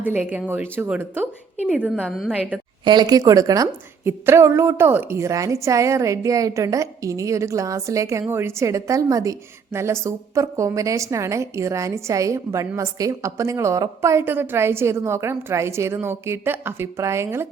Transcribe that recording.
അതിലേക്ക് അങ്ങ് ഒഴിച്ചു കൊടുത്തു. ഇനി ഇത് നന്നായിട്ട് ഇളക്കി കൊടുക്കണം. ഇത്രേ ഉള്ളൂ കേട്ടോ, ഇറാനി ചായ റെഡി ആയിട്ടുണ്ട്. ഇനി ഒരു ഗ്ലാസ്സിലേക്ക് അങ്ങ് ഒഴിച്ചെടുത്താൽ മതി. നല്ല സൂപ്പർ കോമ്പിനേഷനാണ് ഇറാനി ചായയും ബൺ മസ്കയും. അപ്പം നിങ്ങൾ ഉറപ്പായിട്ടത് ട്രൈ ചെയ്ത് നോക്കണം. ട്രൈ ചെയ്ത് നോക്കിയിട്ട് അഭിപ്രായങ്ങൾ